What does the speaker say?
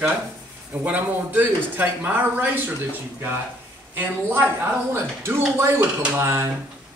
Okay? And what I'm going to do is take my eraser that you've got and light. I don't want to do away with the line.